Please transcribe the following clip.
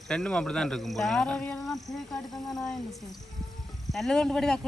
ரெண்டும் அப்படி தான் இருக்கும் போல. தாரவியெல்லாம் பேக்காட்டி தந்தா நான் என்ன செய்ய? நல்லது ஒன்று படி.